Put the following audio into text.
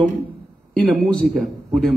E na música podemos.